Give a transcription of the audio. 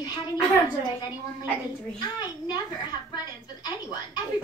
You had any run-ins with anyone lately? I did three. I never have run-ins with anyone.